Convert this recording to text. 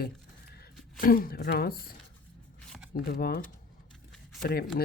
Раз, два, три.